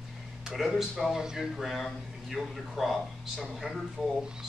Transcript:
But others fell on good ground and yielded a crop, some 100-fold,